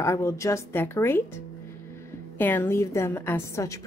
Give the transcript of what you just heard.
I will just decorate and leave them as such.